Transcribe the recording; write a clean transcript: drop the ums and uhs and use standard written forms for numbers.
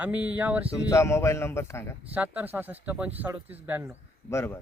आम्ही यावर्षी तुमचा मोबाईल नंबर सांगा. 7666253792. बरं.